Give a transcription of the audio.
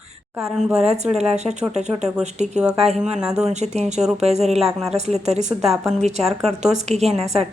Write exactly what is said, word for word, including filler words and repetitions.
कारण बऱ्याच वेळेला अशा छोट्या छोट्या गोष्टी किंवा काही म्हणा, दोनशे तीनशे रुपये जरी लागणार असले तरीसुद्धा आपण विचार करतोच की घेण्यासाठी.